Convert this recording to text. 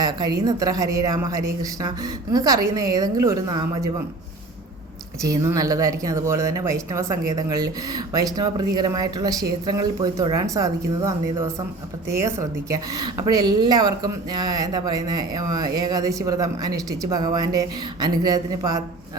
കഴിയുന്നത്ര ഹരേ രാമ ഹരേ കൃഷ്ണ, നിങ്ങൾക്കറിയുന്ന ഏതെങ്കിലും ഒരു നാമജപം ചെയ്യുന്നത് നല്ലതായിരിക്കും. അതുപോലെ തന്നെ വൈഷ്ണവ സങ്കേതങ്ങളിൽ, വൈഷ്ണവ പ്രീതികരമായിട്ടുള്ള ക്ഷേത്രങ്ങളിൽ പോയി തൊഴാൻ സാധിക്കുന്നത് അന്നേ ദിവസം പ്രത്യേകം ശ്രദ്ധിക്കുക. അപ്പോഴെല്ലാവർക്കും എന്താ പറയുന്നത്, ഏകാദശി വ്രതം അനുഷ്ഠിച്ച് ഭഗവാന്റെ അനുഗ്രഹത്തിന്.